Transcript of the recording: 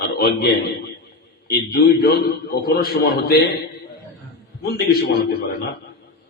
আর অজ্ঞানী, এই দুইজন কখনো সমান হতে, কোন দিকে সমান হতে পারে না।